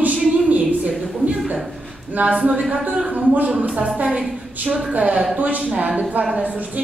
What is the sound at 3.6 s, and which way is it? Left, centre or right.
Speech, right.